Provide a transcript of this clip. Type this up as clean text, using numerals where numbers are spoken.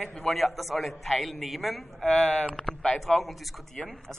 Wir wollen ja, dass alle teilnehmen und beitragen und diskutieren. Also